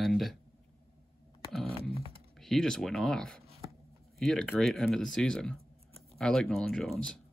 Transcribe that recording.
And he just went off. He had a great end of the season. I like Nolan Jones.